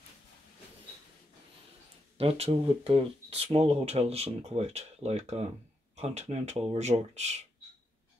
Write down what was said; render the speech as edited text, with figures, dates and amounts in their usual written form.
That too with the small hotels in Kuwait, like Continental Resorts.